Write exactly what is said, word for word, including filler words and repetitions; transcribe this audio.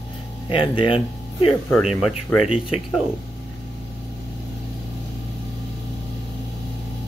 And then you're pretty much ready to go.